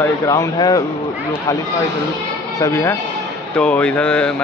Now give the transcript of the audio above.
Ground है जो खाली था, इधर सभी है। तो इधर।